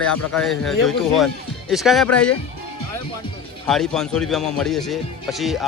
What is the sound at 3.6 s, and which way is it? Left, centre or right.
Speech, centre.